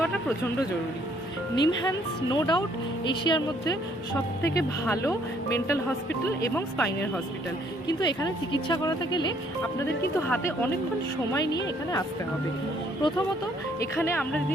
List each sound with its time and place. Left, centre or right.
1.5 s speech: centre